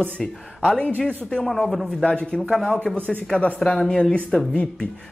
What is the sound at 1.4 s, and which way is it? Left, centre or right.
Speech, centre.